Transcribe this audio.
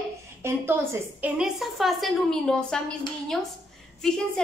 Entonces, en esa fase luminosa, mis niños, fíjense.